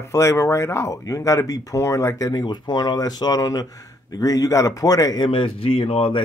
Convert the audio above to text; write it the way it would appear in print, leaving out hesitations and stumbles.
Flavor right out. You ain't got to be pouring like that nigga was pouring all that salt on the green. You got to pour that MSG and all that.